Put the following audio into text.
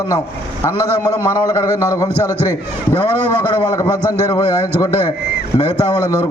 అన్నదమ్ములు మనవాళ్ళ కాడికి 4 అంశాలు వచ్చినాయి. ఎవరో ఒకడు వాళ్ళకి పంచం జరిగిపోయి రాయించుకుంటే మిగతా వాళ్ళ నోరు.